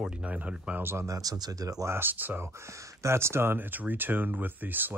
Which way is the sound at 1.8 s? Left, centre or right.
Right.